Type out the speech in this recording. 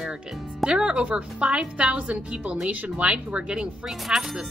Americans. There are over 5,000 people nationwide who are getting free cash this